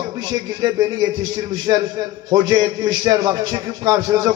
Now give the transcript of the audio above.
Bir şekilde beni yetiştirmişler, hoca etmişler. Bak çıkıp karşınıza.